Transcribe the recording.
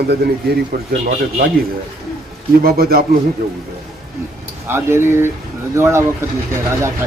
દાદાની દેરી પર જે નોટિસ લાગી છે એ બાબતે આપનું શું કહેવું છે? આ દેરી રજવાડા વખતની છે, રાજાશાહી.